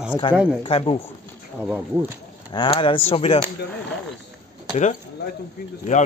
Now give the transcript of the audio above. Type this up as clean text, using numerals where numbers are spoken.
Ist kein Buch. Aber gut. Ja, dann ist schon wieder. Bitte? Ja.